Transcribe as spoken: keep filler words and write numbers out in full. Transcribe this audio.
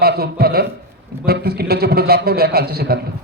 उत्पादन बत्तीस क्विंटलच्या पुढे जात नव्हतं या खालच्या शेतातलं.